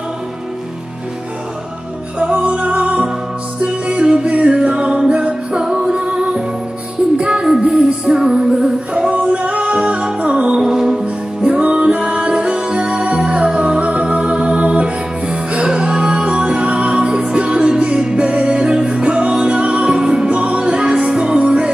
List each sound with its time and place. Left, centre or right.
2.1 s music: right
7.4 s music: centre
9.1 s music: right
10.6 s music: centre
11.4 s music: right
20.2 s music: right